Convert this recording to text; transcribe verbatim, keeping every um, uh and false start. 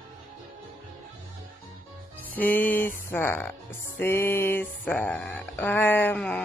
C'est ça, c'est ça, vraiment.